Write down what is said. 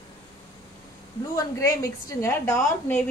Blue and grey மிக்ஸ்டுங்க. Dark navy.